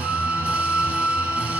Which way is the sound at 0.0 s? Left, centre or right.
Right.